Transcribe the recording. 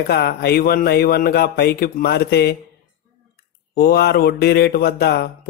I1 I1గా పైకి మారితే OR వడ్డీ రేటు వద్ద.